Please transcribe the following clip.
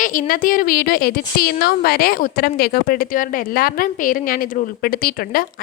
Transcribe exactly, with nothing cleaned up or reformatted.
ഇന്നത്തെ ഈ ഒരു വീഡിയോ എഡിറ്റ് ചെയ്യുന്നതും വരെ ഉത്തരം രേഖപ്പെടുത്തിയവരുടെ എല്ലാവരുടെയും പേര് ഞാൻ ഇതിൽ ഉൾപ്പെടുത്തിയിട്ടുണ്ട്.